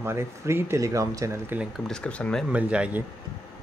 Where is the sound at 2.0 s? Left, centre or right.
Centre.